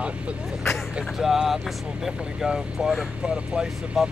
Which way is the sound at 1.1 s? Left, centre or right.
Centre.